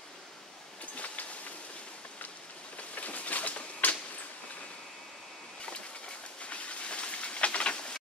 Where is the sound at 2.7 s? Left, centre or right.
Left.